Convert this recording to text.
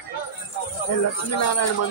Lakshminarayana.